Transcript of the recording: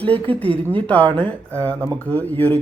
ലേക്ക് തിരിഞ്ഞിട്ടാണ് നമുക്ക് ഈ ഒരു